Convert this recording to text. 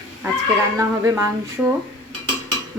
আজকে রান্না হবে মাংস।